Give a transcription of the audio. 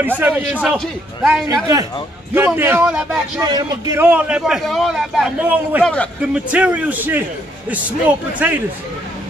47 years old. That ain't nothing. You gonna get all that back, Sean. Man, I'm gonna get all that back. Get all that back. I'm all the way. The material shit is small potatoes.